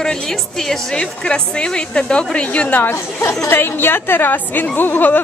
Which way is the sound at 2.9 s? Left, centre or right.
Left.